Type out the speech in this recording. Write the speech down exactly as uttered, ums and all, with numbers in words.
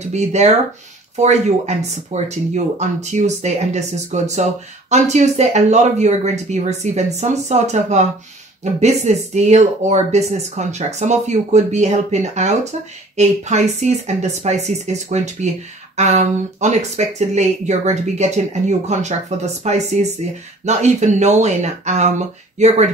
To be there for you and supporting you on Tuesday, and this is good. So on Tuesday, a lot of you are going to be receiving some sort of a, a business deal or business contract. Some of you could be helping out a Pisces, and this Pisces is going to be um, unexpectedly, you're going to be getting a new contract for the Pisces, not even knowing um, you're going to